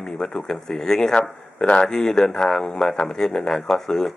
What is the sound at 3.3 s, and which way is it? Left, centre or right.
Speech, left.